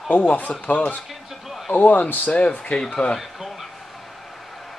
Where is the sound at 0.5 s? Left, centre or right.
Left.